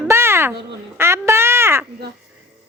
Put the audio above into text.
আব্বা, আব্বা।